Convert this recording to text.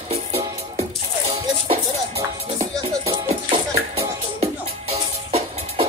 Eso, verás, eso ya está.